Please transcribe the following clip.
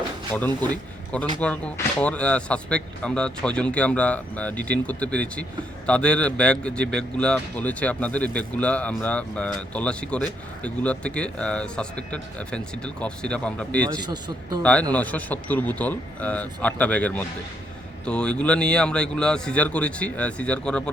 Cordon করি। Cordon করার পর সাসপেক্ট আমরা ছয়জনকে আমরা ডিটেন করতে পেরেছি। তাদের ব্যাগ, যে ব্যাগগুলা বলেছে আপনাদের, এই ব্যাগগুলা আমরা তল্লাশি করে এগুলার থেকে suspected Phensedyl cough syrup আমরা পেয়েছি প্রায় 970 বোতল আটটা ব্যাগের মধ্যে। তো এগুলা নিয়ে আমরা এগুলা সিজার করেছি। সিজার করার পর।